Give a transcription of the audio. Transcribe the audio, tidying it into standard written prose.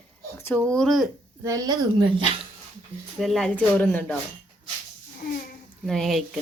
ചോറ് ഇതെല്ലാം തിന്നല്ല. ഇതെല്ലാരും ചോറുന്നുണ്ടോ? എന്നാ ഞാൻ കഴിക്കാം.